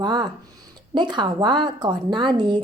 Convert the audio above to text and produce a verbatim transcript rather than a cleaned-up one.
ว่า ได้ข่าวว่าก่อนหน้านี้